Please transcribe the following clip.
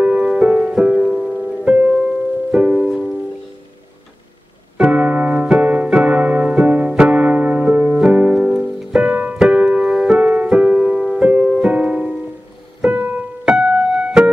(no speech)